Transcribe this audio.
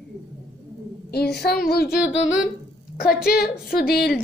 İnsan vücudunun kaçı su değildir?